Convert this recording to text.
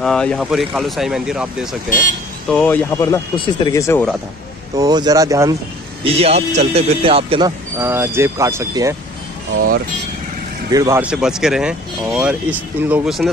यहाँ पर एक कालूशाही मंदिर आप देख सकते हैं। तो यहाँ पर ना कुछ इस तरीके से हो रहा था, तो ज़रा ध्यान दीजिए, आप चलते फिरते आपके ना जेब काट सकते हैं और भीड़ भाड़ से बच के रहें और इन लोगों से ना।